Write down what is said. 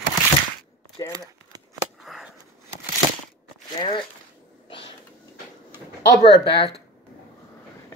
Damn it. Damn it. I'll be right back.